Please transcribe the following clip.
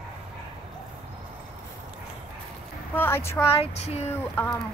Well, I try to